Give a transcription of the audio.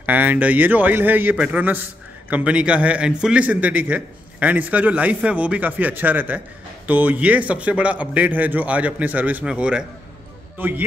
And ये जो oil है ये पेट्रोनस कंपनी का है and fully synthetic है एंड इसका जो लाइफ है वो भी काफ़ी अच्छा रहता है। तो ये सबसे बड़ा अपडेट है जो आज अपने सर्विस में हो रहा है। तो ये